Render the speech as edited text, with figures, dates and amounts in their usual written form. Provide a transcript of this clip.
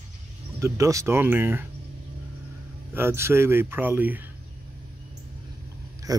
The dust on there, I'd say they probably have